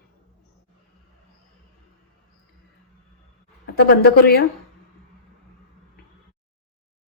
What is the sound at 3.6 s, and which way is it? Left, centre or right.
Speech, left.